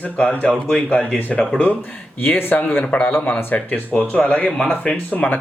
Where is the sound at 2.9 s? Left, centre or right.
Left.